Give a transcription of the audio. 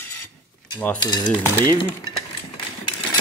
Nossos sleeve.